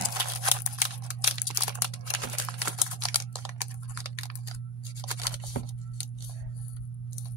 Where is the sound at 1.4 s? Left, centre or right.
Left.